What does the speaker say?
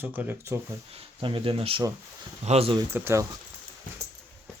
Цоколь як цоколь. Там єдине, що газовий котел.